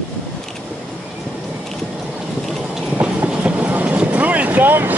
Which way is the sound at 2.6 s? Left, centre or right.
Centre.